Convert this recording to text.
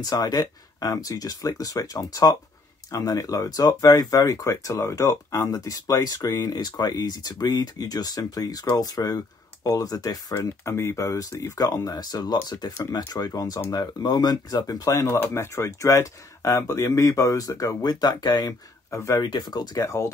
Inside it, so you just flick the switch on top and then it loads up. Very, very quick to load up, and the display screen is quite easy to read. You just simply scroll through all of the different amiibos that you've got on there. So lots of different Metroid ones on there at the moment, because I've been playing a lot of Metroid Dread, but the amiibos that go with that game are very difficult to get hold